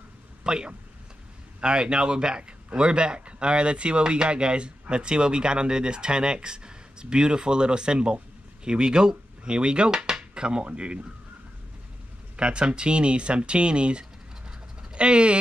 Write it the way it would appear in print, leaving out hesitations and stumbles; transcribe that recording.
Bam. All right, now we're back. We're back. All right, let's see what we got, guys. Let's see what we got under this 10X. This beautiful little symbol. Here we go. Here we go. Come on, dude. Got some teenies, some teenies. Hey.